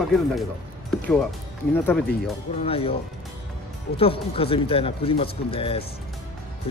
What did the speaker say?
分けるんだけど、今日はみんな食べていいよ。怒らないよ。おたふく風邪みたいな栗松くんです。